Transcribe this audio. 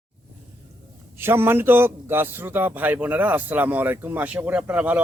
সম্মানিত গাছ শ্রোতা ভাই বোনেরা, আসসালামু আলাইকুম। আশা করি আপনারা ভালো।